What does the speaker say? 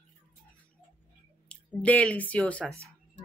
Deliciosas.